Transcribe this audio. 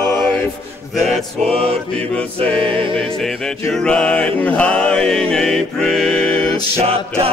That's what people say. They say that you're riding high in April. Shut